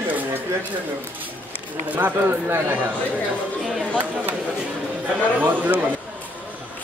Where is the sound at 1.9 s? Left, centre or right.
Right.